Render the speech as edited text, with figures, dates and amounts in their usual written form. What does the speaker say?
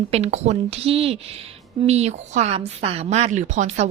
เป็นคนที่ มีความสามารถหรือพรสว